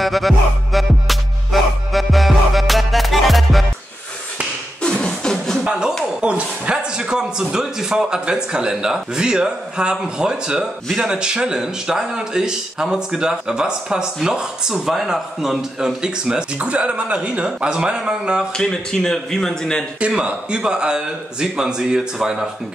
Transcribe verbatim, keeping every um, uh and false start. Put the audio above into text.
Hallo und herzlich willkommen zum Dulli T V Adventskalender. Wir haben heute wieder eine Challenge. Daniel und ich haben uns gedacht, was passt noch zu Weihnachten und, und Xmas? Die gute alte Mandarine, also meiner Meinung nach Clementine, wie man sie nennt. Immer, überall sieht man sie zu Weihnachten.